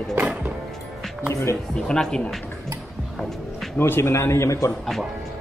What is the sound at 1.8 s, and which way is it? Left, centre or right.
Speech, centre.